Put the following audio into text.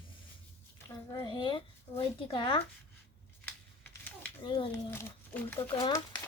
आता हे वरती करा आणि घडी करा, उलट करा.